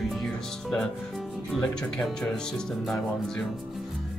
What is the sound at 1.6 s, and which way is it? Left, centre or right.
Speech, centre.